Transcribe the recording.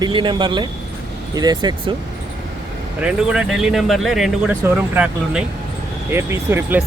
ఢిల్లీ నెంబర్లే. ఇది ఎస్ఎక్స్. రెండు కూడా ఢిల్లీ నెంబర్లే, రెండు కూడా షోరూమ్ ట్రాక్లు ఉన్నాయి. ఏ పీసు రిప్లేస్.